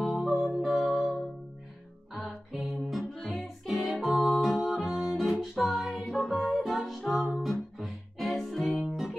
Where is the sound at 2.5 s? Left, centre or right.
Centre.